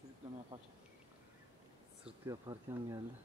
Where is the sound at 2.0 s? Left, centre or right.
Centre.